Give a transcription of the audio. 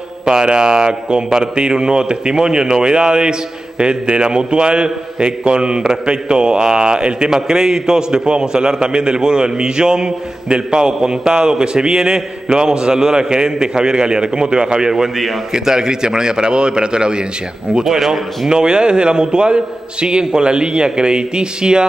Para compartir un nuevo testimonio, novedades de la Mutual con respecto al tema créditos. Después vamos a hablar también del bono del millón, del pago contado que se viene. Lo vamos a saludar al gerente Javier Galiar. ¿Cómo te va, Javier? Buen día. ¿Qué tal, Cristian? Buenos días para vos y para toda la audiencia. Un gusto. Bueno, novedades de la Mutual, siguen con la línea crediticia.